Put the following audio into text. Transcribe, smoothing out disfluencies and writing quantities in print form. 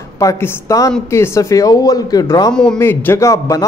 पाकिस्तान के सफ़े अव्वल के ड्रामों में जगह बना।